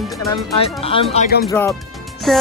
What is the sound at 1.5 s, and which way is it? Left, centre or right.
Speech, centre.